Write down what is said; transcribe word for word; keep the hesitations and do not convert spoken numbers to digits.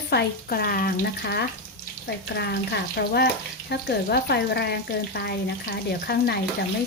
ไฟกลางนะคะ ไฟกลางค่ะ เพราะว่าถ้าเกิดว่าไฟแรงเกินไปนะคะ เดี๋ยวข้างในจะไม่